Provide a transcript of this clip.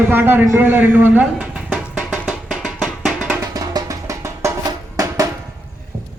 పాట 2200.